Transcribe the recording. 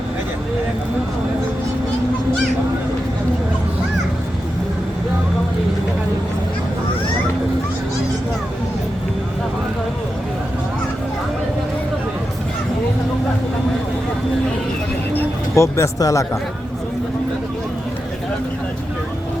খুব ব্যস্ত এলাকা।